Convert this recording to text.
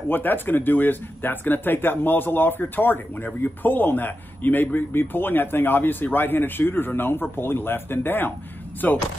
What that's going to do is that's going to take that muzzle off your target. Whenever you pull on that, you may be pulling that thing. Obviously, right-handed shooters are known for pulling left and down. So